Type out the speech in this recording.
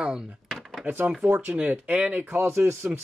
That's unfortunate, and it causes some